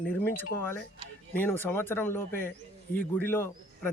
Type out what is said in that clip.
నిర్మించుకోవాలి. నేను సంవత్సరం లోపే ఈ గుడిలో.